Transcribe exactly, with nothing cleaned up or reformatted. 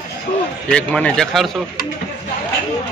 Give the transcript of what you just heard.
એક મને ચખાડશો?